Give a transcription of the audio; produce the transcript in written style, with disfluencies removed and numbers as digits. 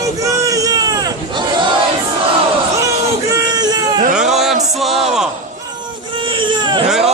Героям слава! Героям!